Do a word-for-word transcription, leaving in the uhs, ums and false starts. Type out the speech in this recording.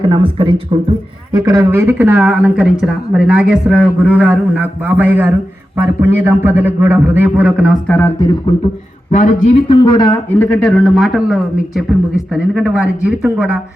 నమస్కరించుకుంటూ ఇక్కడ వేదికను అలంకరించిన మరి నాగేశ్వరరావు గురువు గారు, నాకు బాబాయ్ గారు, వారి పుణ్య దంపతులకు కూడా హృదయపూర్వక నమస్కారాలు తెలుపుకుంటూ, వారి జీవితం కూడా, ఎందుకంటే రెండు మాటల్లో మీకు చెప్పి ముగిస్తాను, ఎందుకంటే వారి జీవితం కూడా.